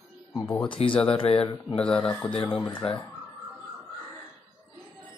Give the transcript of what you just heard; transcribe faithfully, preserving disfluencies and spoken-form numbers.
बहुत ही ज़्यादा रेयर नज़ारा आपको देखने को मिल रहा है।